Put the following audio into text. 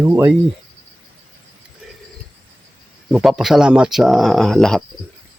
Ay magpapasalamat sa lahat.